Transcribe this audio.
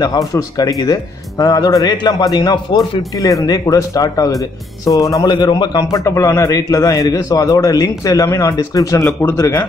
இந்த half shoes கிடைக்குது. அதோட ரேட்லாம் பார்த்தீங்கன்னா 450லேருந்தே கூட ஸ்டார்ட் ஆகுது. ஸோ நம்மளுக்கு ரொம்ப கம்ஃபர்டபுளான ரேட்டில் தான் இருக்குது. ஸோ அதோட லிங்க்ஸ் எல்லாமே நான் டிஸ்கிரிப்ஷனில் கொடுத்துருக்கேன்.